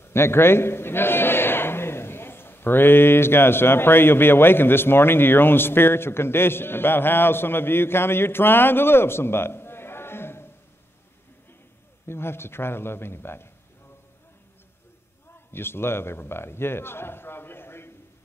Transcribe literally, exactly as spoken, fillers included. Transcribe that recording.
Isn't that great? Praise God. So I pray you'll be awakened this morning to your own spiritual condition about how some of you kind of, you're trying to love somebody. You don't have to try to love anybody. You just love everybody. Yes, Jesus.